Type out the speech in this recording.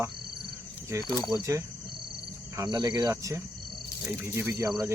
যেহেতু বলছে ঠান্ডা লেগে যাচ্ছে, এই ভিজে ভিজে আমরা।